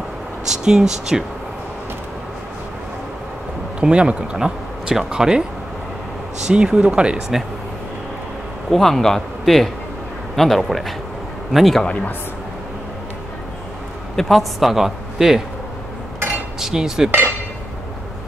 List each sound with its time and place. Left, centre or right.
0.5 s speech: centre
3.8 s speech: right
6.5 s speech: centre
8.7 s a man's voice: centre
11.8 s speech: centre
14.1 s a man's voice: centre
16.5 s cutlery: centre